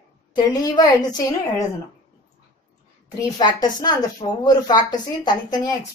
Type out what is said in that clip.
தெளிவாக என்ன செய்யணும்? எழுதணும். த்ரீ ஃபேக்டர்ஸ்னா அந்த ஒவ்வொரு ஃபேக்டர்ஸையும் தனித்தனியாக.